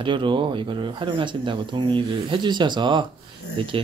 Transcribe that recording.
자료로 이거를 활용하신다고 동의를 해주셔서 이렇게.